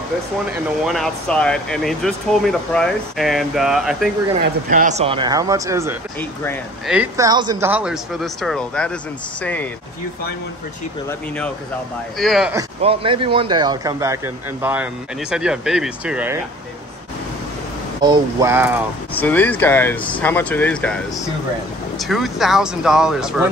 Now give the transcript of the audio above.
This one and the one outside, and he just told me the price, and I think we're going to have to pass on it. How much is it? 8 grand. $8,000 for this turtle. That is insane. If you find one for cheaper, let me know, because I'll buy it. Yeah. Well, maybe one day I'll come back and buy them. And you said you have babies too, right? Yeah, babies. Oh, wow. So these guys, how much are these guys? 2 grand. $2,000 for a